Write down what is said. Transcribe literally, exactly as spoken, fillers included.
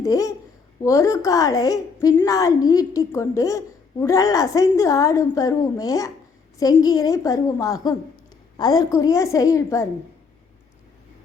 ஒரு காலை பின்னால் நீட்டிக்கொண்டு உடல் அசைந்து ஆடும் பருவமே செங்கீரை பருவமாகும். அதற்குரிய செய்யுள் பாருங்க.